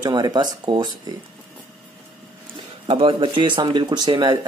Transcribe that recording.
हमारे पास कोस ए। अब बच्चों ये सम बिल्कुल सेम।